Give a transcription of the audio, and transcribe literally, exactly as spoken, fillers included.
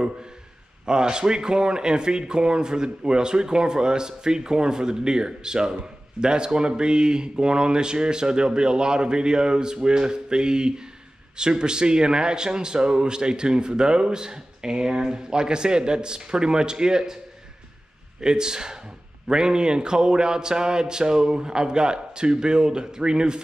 Uh, sweet corn and feed corn for the, well, sweet corn for us, feed corn for the deer. So that's gonna be going on this year. So there'll be a lot of videos with the Super C in action. So stay tuned for those. And like I said, that's pretty much it. It's rainy and cold outside, so I've got to build three new